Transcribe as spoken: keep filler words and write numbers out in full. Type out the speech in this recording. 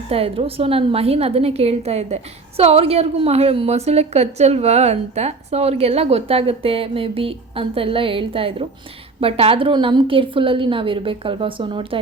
ಇದ್ರು. ಸೊ ನಾನು ಮಹಿನ್ ಅದನ್ನೇ ಕೇಳ್ತಾ ಇದ್ದೆ, ಸೊ ಅವ್ರಿಗೆ ಯಾರಿಗೂ ಮಹ ಮೊಸಳೆ ಕಚ್ಚಲ್ವಾ ಅಂತ. ಸೊ ಅವ್ರಿಗೆಲ್ಲ ಗೊತ್ತಾಗುತ್ತೆ ಮೇ ಬಿ ಅಂತೆಲ್ಲ ಹೇಳ್ತಾಯಿದ್ರು. ಬಟ್ ಆದರೂ ನಮ್ಮ ಕೇರ್ಫುಲ್ಲಲ್ಲಿ ನಾವು ಇರಬೇಕಲ್ವ. ಸೊ ನೋಡ್ತಾ.